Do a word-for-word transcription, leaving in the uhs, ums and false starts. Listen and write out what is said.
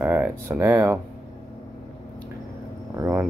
Alright, so now we're going